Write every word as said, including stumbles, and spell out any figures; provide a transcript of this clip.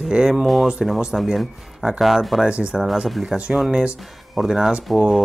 Tenemos, tenemos también acá para desinstalar las aplicaciones ordenadas por